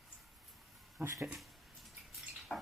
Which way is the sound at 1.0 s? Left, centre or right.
Right.